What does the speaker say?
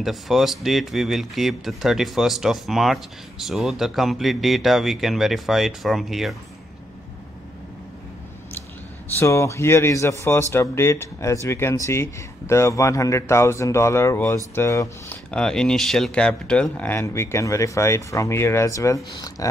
The first date we will keep the 31st of March. So the complete data we can verify it from here. So here is the first update. As we can see, the $100,000 was the initial capital, and we can verify it from here as well.